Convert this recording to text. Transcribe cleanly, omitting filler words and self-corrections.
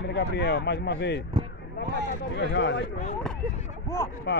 Gabriel, mais uma vez. Chega, Jader.